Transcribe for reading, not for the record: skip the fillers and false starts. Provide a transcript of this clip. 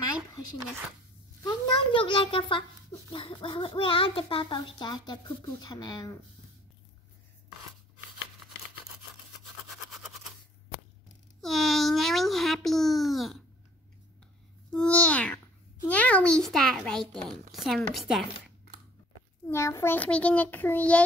My personal. That not look like a where are the bubbles that the poo poo come out? Yay, now I'm happy. Now we start writing some stuff. Now first we're gonna create.